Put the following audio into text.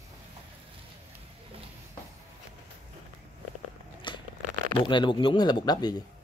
Bột này là bột nhúng hay là bột đắp gì vậy?